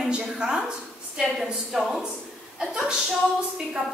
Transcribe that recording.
Hunt, Stepping Stones, a talk show, Speak Up.